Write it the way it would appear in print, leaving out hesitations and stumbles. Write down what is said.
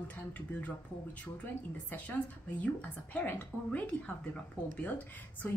Time to build rapport with children in the sessions, but you as a parent already have the rapport built, so.